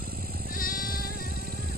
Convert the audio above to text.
(no speech)